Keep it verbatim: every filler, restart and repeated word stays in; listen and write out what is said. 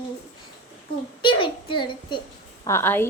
കുട്ടി വെച്ചെടുത്ത്. അ ആ.